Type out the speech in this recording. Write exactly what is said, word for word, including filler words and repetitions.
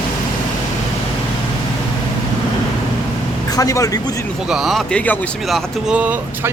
카니발 리무진호가 대기하고 있습니다. 하트브.